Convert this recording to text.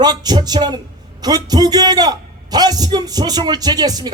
락처치라는 그 두 교회가 다시금 소송을 제기했습니다.